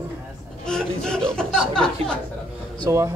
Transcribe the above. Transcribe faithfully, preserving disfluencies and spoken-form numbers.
These are doubles, so I gotta keep. So I.